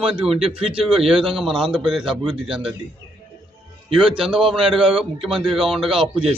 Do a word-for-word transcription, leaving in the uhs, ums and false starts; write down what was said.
ముఖ్యమంత్రి ఉంటే ఫ్యూచర్లో ఏ విధంగా మన ఆంధ్రప్రదేశ్ అభివృద్ధి చెందద్ది? ఈరోజు చంద్రబాబు నాయుడు గారు ముఖ్యమంత్రిగా ఉండగా అప్పు చేశారు.